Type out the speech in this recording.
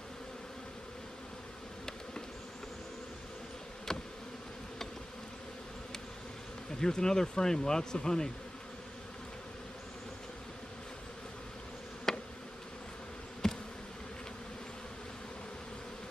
And here's another frame, lots of honey.